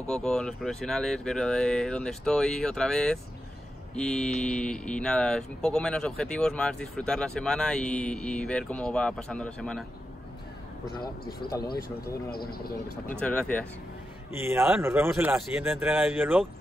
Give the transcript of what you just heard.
Poco con los profesionales, ver de dónde estoy otra vez y nada, es un poco menos objetivos, más disfrutar la semana y ver cómo va pasando la semana. Pues nada, disfrútalo y sobre todo enhorabuena por todo lo que está pasando. Muchas gracias. Y nada, nos vemos en la siguiente entrega de Videoblog.